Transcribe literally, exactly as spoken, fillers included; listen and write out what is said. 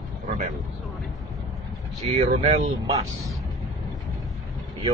Ronel. Sorry. Si Ronel Mas.